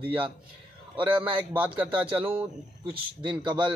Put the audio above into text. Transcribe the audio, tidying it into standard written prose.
दिया। और मैं एक बात करता चलूँ, कुछ दिन कबल।